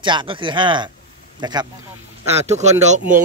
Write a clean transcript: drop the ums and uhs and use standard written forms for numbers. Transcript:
จะก็คือ5นะครับ ทุกคนมอง